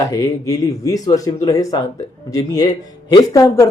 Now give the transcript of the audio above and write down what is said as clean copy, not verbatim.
आहे. गेली 20 वर्षे मी तुला हे सांगतोय, म्हणजे मी हेच काम करतो.